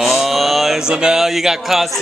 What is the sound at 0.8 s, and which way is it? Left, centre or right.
Speech, centre.